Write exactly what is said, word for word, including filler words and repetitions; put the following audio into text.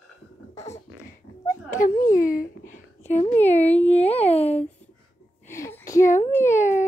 Come here. Come here, yes. Come here.